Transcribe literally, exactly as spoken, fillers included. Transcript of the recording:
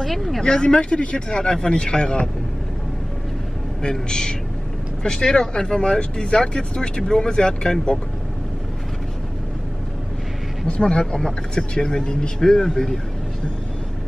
Hingemacht. Ja, sie möchte dich jetzt halt einfach nicht heiraten. Mensch. Versteh doch einfach mal, die sagt jetzt durch die Blume, sie hat keinen Bock. Muss man halt auch mal akzeptieren, wenn die nicht will, dann will die halt nicht. Ne?